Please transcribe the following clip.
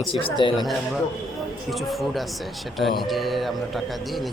Chips দেয় নাকি? এখানে আমরা কিছু ফুড আছে, সেটা নিজে আমরা টাকা দিয়ে।